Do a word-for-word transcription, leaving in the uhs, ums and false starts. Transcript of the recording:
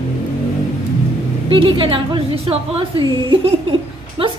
Pili ka lang kung si Soko, si... Mas